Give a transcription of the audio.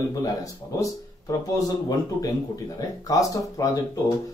As follows. Proposal 1 to 10 ಕೊಟ್ಟಿದ್ದಾರೆ. Cost of project.